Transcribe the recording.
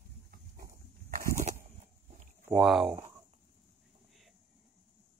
Wow.